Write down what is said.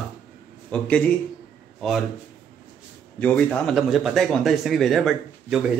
Okay जी। और जो भी था, मतलब मुझे पता है कौन था जिसने भी भेजा है, बट जो भेजा।